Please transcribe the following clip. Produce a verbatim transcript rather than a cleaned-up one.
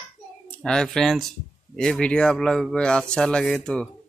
Hi friends, ये video आप लोगों को अच्छा लगे तो।